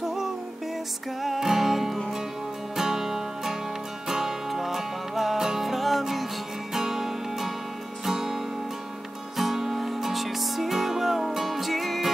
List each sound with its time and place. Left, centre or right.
0.0 s music: centre
9.4 s music: centre